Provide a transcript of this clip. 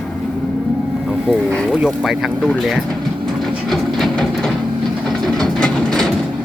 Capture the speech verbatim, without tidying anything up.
โอ้โห ยกไปทั้งดุนเลยฮะ